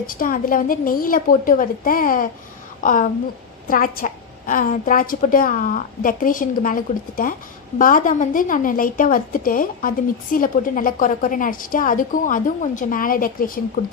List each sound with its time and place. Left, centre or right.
0.1 s a woman's voice: left